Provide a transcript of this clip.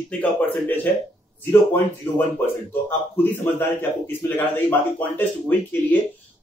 जीतने का परसेंटेज है 0.01%। तो आप खुद ही समझदार है कि आपको किसमें लगाना चाहिए। बाकी कॉन्टेस्ट वही खेलिए।